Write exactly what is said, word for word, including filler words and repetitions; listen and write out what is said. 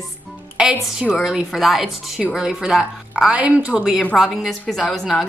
It's too early for that. It's too early for that. I'm totally improvising this because I was not